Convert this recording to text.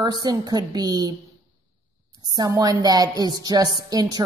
Person could be someone that is just